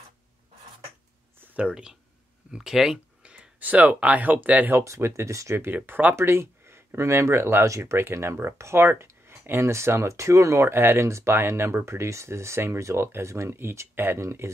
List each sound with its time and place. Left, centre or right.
1.4 s a sound: right
1.7 s speech: centre
3.2 s a sound: centre
3.5 s speech: right
4.8 s speech: right
5.7 s speech: right
6.1 s speech: right
11.1 s speech: right